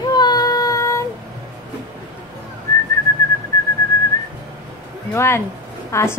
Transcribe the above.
Yuan! Yuan, aso.